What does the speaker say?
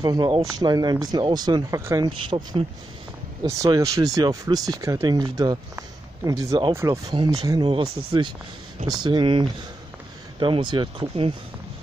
Einfach nur aufschneiden, ein bisschen aushöhlen, Hack reinstopfen. Es soll ja schließlich auch Flüssigkeit irgendwie da und diese Auflaufform sein oder was weiß ich. Deswegen, da muss ich halt gucken.